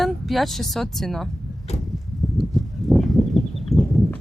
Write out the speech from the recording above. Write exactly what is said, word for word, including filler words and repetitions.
п'ять тисяч шістсот ціна.